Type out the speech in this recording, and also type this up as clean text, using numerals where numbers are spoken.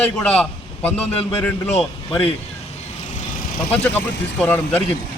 కూడా 1982లో మరి ప్రపంచ కప్ను తీసుకురావడం జరిగింది.